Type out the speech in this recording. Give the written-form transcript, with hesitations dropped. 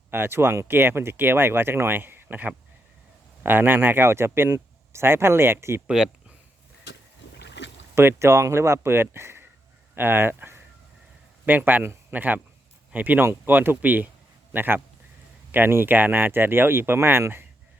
ช่วงแก่เพิ่นจะแก่ไวกว่าจักหน่อยนะครับ น่าน59จะเป็นสายพันธุ์แรกที่เปิดจองหรือว่าเปิด แบ่งปันนะครับ ให้พี่น้องก่อนทุกปีนะครับ กานีกานาจะเดี๋ยวอีกประมาณ